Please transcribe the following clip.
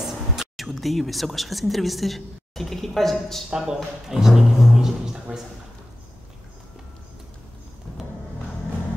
Eu odeio isso, eu gosto de fazer entrevista de... Fica aqui com a gente. Tá bom. A gente tem que fingir que a gente tá conversando.